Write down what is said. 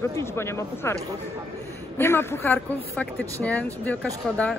Pić, bo nie ma pucharków. Nie ma pucharków, faktycznie, wielka szkoda.